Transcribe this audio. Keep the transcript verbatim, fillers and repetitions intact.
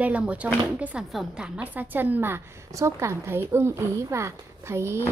Đây là một trong những cái sản phẩm thảm massage chân mà shop cảm thấy ưng ý và thấy.